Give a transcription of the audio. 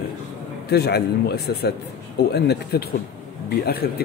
تجعل المؤسسات أو أنك تدخل بآخر.